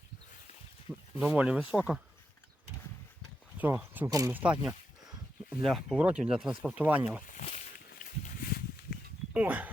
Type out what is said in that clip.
Доволі високо. Цього цілком достатньо для поворотів, для транспортування. О.